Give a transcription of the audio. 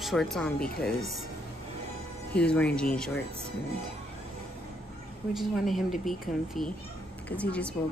Shorts on because he was wearing jean shorts and we just wanted him to be comfy because he just woke.